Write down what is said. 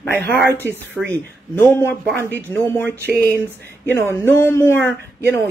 My heart is free. No more bondage, no more chains, you know, no more, you know,